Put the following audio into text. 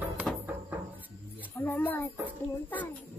Nó mai của chúng ta.